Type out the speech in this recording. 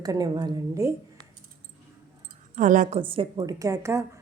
ఉడకనివ్వాలండి. అలా కొద్దిసేపు ఉడికాక.